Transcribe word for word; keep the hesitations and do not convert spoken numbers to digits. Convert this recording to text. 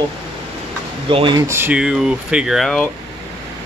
Going to figure out.